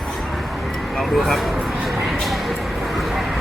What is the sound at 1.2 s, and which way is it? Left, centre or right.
Speech, centre.